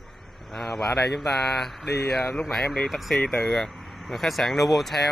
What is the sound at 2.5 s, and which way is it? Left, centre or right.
Speech, left.